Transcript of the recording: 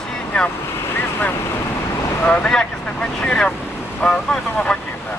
Насінням, різним неякісним ганчір'ям, ну і тому подібне.